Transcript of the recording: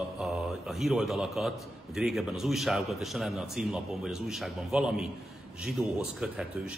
A híroldalakat, vagy régebben az újságokat, és ne lenne a címlapon vagy az újságban valami zsidóhoz köthető.